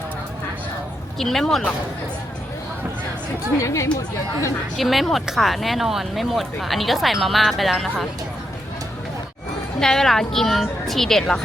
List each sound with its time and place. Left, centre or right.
1.2 s speech: centre
3.6 s speech: left
4.8 s speech: centre
9.8 s speech: centre